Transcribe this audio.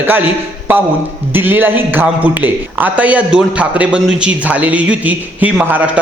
काळी पाहून दिल्लीलाही घाम फुटले. आता या दोन ठाकरे बंधूंची झालेली युती ही महाराष्ट्रात.